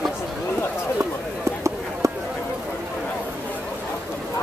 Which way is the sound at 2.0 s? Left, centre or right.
Right.